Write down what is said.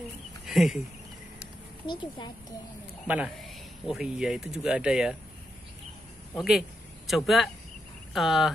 Ini juga ada. Mana? Oh iya, itu juga ada ya. Oke, coba.